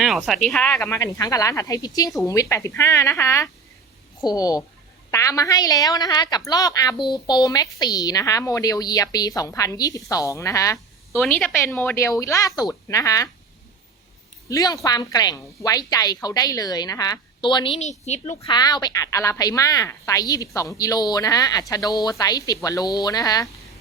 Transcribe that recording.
อ้าวสวัสดีค่ะกลับมากันอีกครั้งกับร้านหทัยฟิชชิ่งสุขุมวิท 85 นะคะ โหตามมาให้แล้วนะคะ กับรอกอาบูโปรแม็ก4นะคะ model year ปี 2022 นะคะ ตัวนี้จะเป็นโมเดลล่าสุดนะคะ เรื่องความแกร่งไว้ใจเขาได้เลยนะคะ ตัวนี้มีคลิปลูกค้าเอาไปอัดอาราไพมาไซส์ 22 กิโลนะคะอัดชะโดไซส์ 10กว่าโลนะคะ